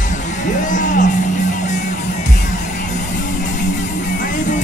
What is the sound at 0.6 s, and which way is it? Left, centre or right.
Music, left.